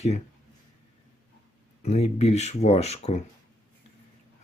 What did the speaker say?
Найбільш важко.